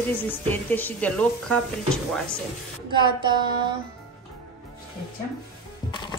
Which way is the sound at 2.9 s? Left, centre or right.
Centre.